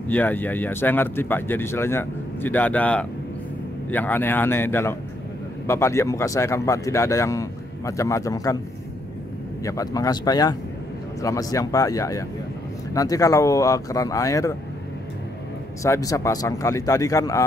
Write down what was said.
Ya, ya, ya. Saya ngerti, Pak. Jadi istilahnya tidak ada yang aneh-aneh dalam. Bapak lihat muka saya kan, Pak, tidak ada yang macam-macam kan? Ya, Pak, terima kasih, Pak, ya. Selamat siang, Pak. Ya, ya. Nanti kalau keran air saya bisa pasang kali tadi kan.